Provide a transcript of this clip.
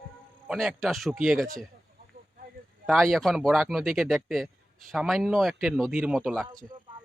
অনেকটা শুকিয়ে গেছে। তাই এখন বরাক নদীকে দেখতে সামান্য একটি নদীর মতো লাগছে।